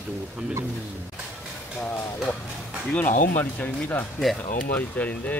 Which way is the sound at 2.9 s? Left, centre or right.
Left.